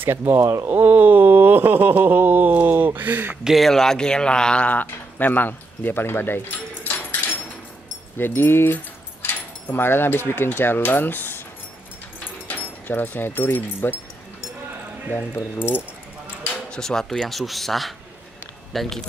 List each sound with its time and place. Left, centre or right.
0.0 s speech: right
0.7 s a sound: right
3.6 s a man's voice: centre
4.6 s speech: left
8.2 s speech: left
12.4 s speech: left
15.3 s speech: left
16.7 s speech: centre